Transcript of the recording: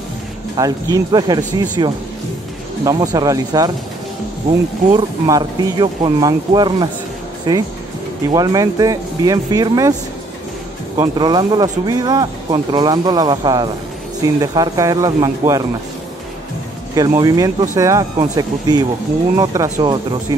Al quinto ejercicio vamos a realizar un curl martillo con mancuernas, ¿sí? Igualmente bien firmes, controlando la subida, controlando la bajada, sin dejar caer las mancuernas. Que el movimiento sea consecutivo, uno tras otro, sin